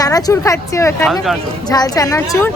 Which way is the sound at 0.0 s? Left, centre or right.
Centre.